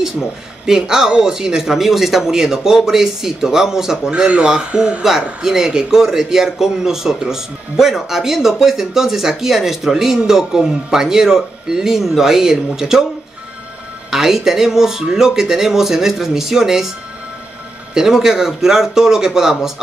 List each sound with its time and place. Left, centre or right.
0.7 s a man's voice: centre
4.1 s speech: right
5.0 s a man's voice: centre
14.1 s a man's voice: centre
17.9 s a man's voice: centre